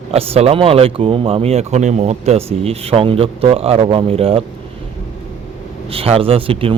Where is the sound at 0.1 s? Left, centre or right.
Right.